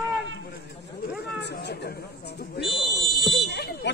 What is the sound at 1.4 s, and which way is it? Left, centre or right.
Chatter, left.